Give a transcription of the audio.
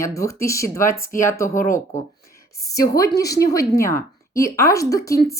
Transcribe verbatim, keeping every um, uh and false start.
дві тисячі двадцять п'ятого року. З сьогоднішнього дня і аж до кінця.